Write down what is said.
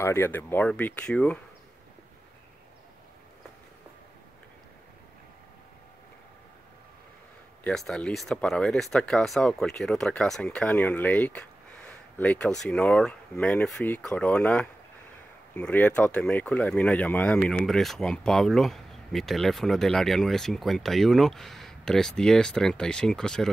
Área de barbecue. Ya está lista para ver esta casa o cualquier otra casa en Canyon Lake, Lake Elsinore, Menifee, Corona, Murrieta o Temécula. Deme una llamada. Mi nombre es Juan Pablo. Mi teléfono es del área 951-310-3505.